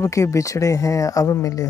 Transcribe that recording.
के बिछड़े हैं अब मिले।